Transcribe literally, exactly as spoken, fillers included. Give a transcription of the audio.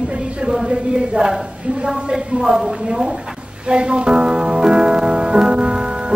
Une petite seconde, je dis les âges. douze ans sept mois Bourgnon, treize ans.